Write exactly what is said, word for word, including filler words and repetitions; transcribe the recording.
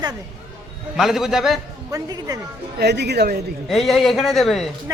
যাবে। মালতীপুর যাবে? কোন দিকে যাবে? এইদিকে যাবে, এদিকে। এই এই এখানে দেবে।